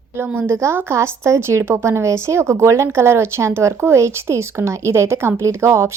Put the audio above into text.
ఇందులో ముందుగా కాస్త జీడిపప్పును వేసి ఒక గోల్డెన్ కలర్ వచ్చేంత వరకు వేయించి తీసుకున్నా. ఇదైతే కంప్లీట్గా ఆప్షనల్.